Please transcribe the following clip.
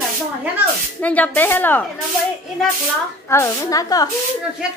Nên cho bé hết rồi. Ờ, mới nói co.